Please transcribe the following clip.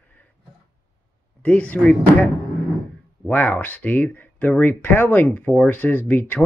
Wow, Steve. The repelling forces between